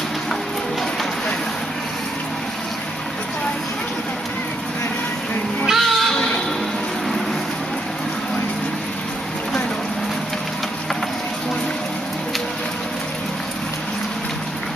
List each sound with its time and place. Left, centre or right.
5.7 s cat: centre